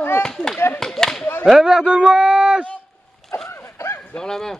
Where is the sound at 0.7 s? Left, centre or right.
Centre.